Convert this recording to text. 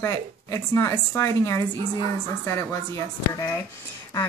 But it's not as sliding out as easy as I said it was yesterday.